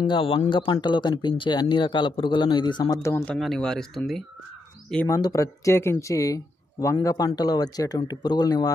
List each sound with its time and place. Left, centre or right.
0.0 s speech: centre
3.3 s speech: centre
5.0 s speech: centre